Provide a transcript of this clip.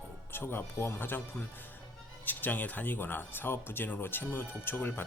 처가 보험 화장품 직장에 다니거나 사업 부진으로 채무 독촉을